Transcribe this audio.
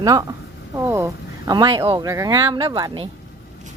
เนาะโอ้เอาไม้ออกแล้วก็งามแล้วบัดนี้